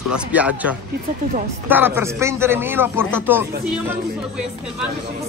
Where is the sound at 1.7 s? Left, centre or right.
Centre.